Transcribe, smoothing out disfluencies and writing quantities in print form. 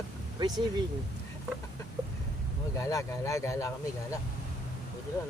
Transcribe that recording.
Receiving. Oh, gala, gala, gala kami, gala. Pwede lang.